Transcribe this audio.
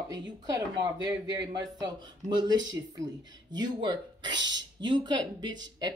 And you cut them off very, very much so maliciously. You were, you cutting bitch at